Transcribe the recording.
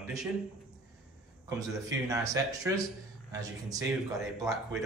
Condition. Comes with a few nice extras. As you can see, we've got a Blackwidow